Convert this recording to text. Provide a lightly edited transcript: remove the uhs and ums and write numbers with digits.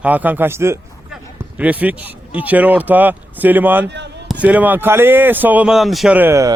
Hakan kaçtı. Refik içeri orta. Seliman. Seliman kaleye savunmadan dışarı.